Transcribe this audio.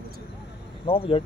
9 बजे।